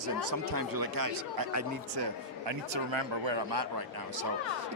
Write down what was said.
And sometimes you're like, guys, I need to remember where I'm at right now. So.